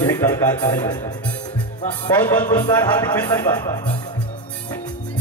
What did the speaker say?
कलाकार कहल जाए। बहुत बहुत पुरस्कार, हार्दिक अभिनंदन बा।